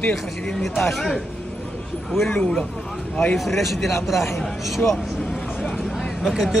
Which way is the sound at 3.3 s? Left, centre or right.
Centre.